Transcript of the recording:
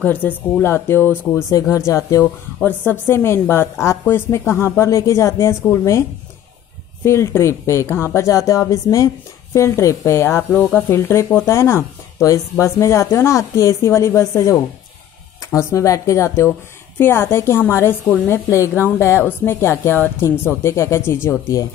घर से स्कूल आते हो, स्कूल से घर जाते हो। और सबसे मेन बात, आपको इसमें कहाँ पर लेके जाते हैं स्कूल में? फील्ड ट्रिप पे। कहाँ पर जाते हो आप इसमें? फील्ड ट्रिप पे। आप लोगों का फील्ड ट्रिप होता है ना, तो इस बस में जाते हो ना, आपकी एसी वाली बस है जो, उसमें बैठ के जाते हो। फिर आता है कि हमारे स्कूल में प्लेग्राउंड है, उसमें क्या क्या थिंग्स होते हैं, क्या क्या चीज़ें होती है।